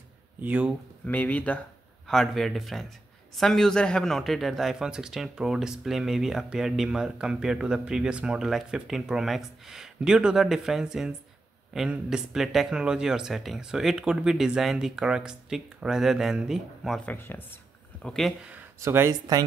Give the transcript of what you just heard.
You may be the hardware difference. Some users have noted that the iPhone 16 Pro display may be appear dimmer compared to the previous model like 15 Pro Max due to the difference in display technology or setting. So it could be designed the characteristic rather than the malfunctions. Okay, so guys, thank